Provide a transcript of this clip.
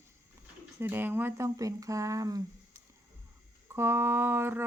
แสดงว่าต้องเป็นคำคอร